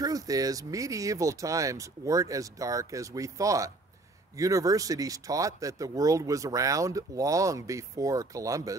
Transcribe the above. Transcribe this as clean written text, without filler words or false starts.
Truth is, medieval times weren't as dark as we thought. Universities taught that the world was round long before Columbus.